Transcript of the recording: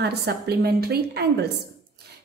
Are supplementary angles.